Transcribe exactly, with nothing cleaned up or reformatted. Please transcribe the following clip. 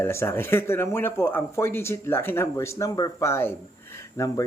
Sa akin. Ito na muna po ang four-digit lucky numbers. Number five, number